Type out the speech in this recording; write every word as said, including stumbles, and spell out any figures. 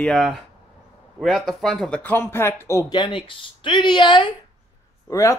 Uh, we're out the front of the Compact Organic Studio. We're out.